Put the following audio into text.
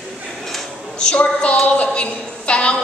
Shortfall that we found.